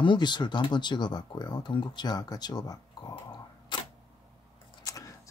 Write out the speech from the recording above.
나무기술도 한번 찍어봤고요. 동국제약 아까 찍어봤고.